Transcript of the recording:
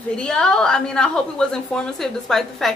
Video. I mean, I hope it was informative despite the fact